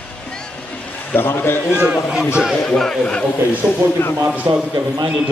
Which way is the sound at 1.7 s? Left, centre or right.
Centre.